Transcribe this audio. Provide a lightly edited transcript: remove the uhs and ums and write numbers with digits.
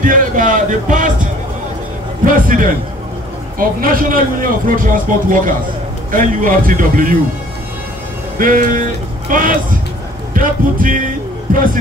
The past president of National Union of Road Transport Workers, NURTW, the past deputy president.